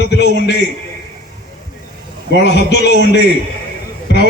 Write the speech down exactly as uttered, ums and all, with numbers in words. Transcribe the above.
పద్ధతిలో ఉండి, వాళ్ళ హద్దులో ఉండి.